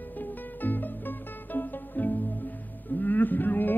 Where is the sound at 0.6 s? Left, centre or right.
Left.